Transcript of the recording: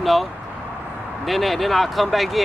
Then I come back in.